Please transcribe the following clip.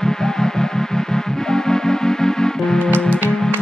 (no speech)